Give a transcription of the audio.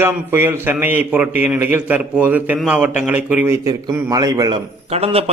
புயல் சென்னையை புரட்டிய நிலையில் தற்போது தென் மாவட்டங்களை குறிவைத்திருக்கும் மழை வெள்ளம். கடந்த